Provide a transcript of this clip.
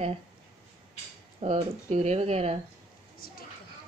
और चूरे वगैरह।